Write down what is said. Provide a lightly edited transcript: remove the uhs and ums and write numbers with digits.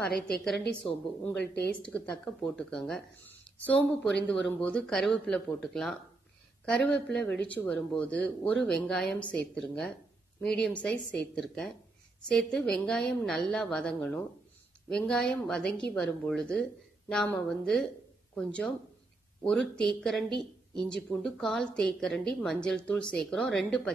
அரை தேக்கரண்டி சோம்பு உங்கள் டேஸ்ட்டுக்கு தக்க போட்டுக்கோங்க. சோம்பு பொரிந்து வரும்போது கருவேப்பிலை போட்டுக்கலாம். கருவேப்பிலை வெடிச்சு வரும்போது ஒரு வெங்காயம் சேர்த்துருங்க. மீடியம் சைஸ் சேர்த்துருக்கேன். சேர்த்து வெங்காயம் நல்லா வதங்கணும். வெங்காயம் வதங்கி வரும் பொழுது நாம் கொஞ்சம் ஒரு தேக்கரண்டி இஞ்சி பூண்டு, கால் தேக்கரண்டி மஞ்சள் தூள் சேர்க்குறோம். 2.